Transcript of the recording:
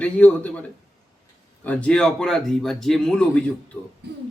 স্ট্র্যাটেজিও হতে পারে, কারণ যে অপরাধী বা যে মূল অভিযুক্ত।